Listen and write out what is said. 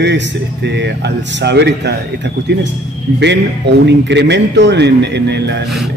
Ustedes, al saber estas cuestiones, ven o un incremento en